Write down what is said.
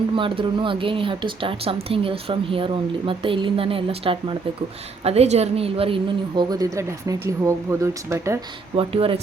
ಮಾಡಿದ್ರು again you have to start something else from here only. ಮತ್ತು ಇಲ್ಲಿಂದಾನೇ ಎಲ್ಲ start ಮಾಡಬೇಕು. ಅದೇ ಜರ್ನಿ ಇಲ್ಲಿವರೆಗೆ ಇನ್ನೂ ನೀವು ಹೋಗೋದಿದ್ರೆ ಡೆಫಿನೆಟ್ಲಿ ಹೋಗ್ಬೋದು. It's better what your.